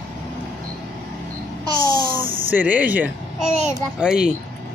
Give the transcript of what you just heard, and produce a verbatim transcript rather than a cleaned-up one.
É. Cereja? Beleza. Aí.